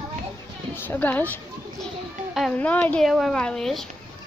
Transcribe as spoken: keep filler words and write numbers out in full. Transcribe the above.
So guys, I have no idea where Riley is.